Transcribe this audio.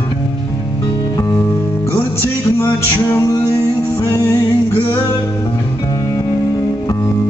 Gonna take my trembling finger.